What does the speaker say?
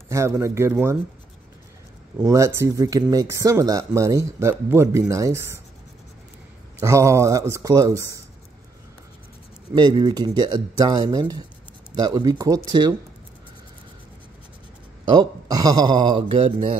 Having a good one. Let's see if we can make some of that money. That would be nice. Oh, that was close. Maybe we can get a diamond. That would be cool too. Oh, goodness.